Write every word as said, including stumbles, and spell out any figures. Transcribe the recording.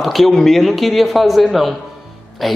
Porque eu mesmo não queria fazer, não. É.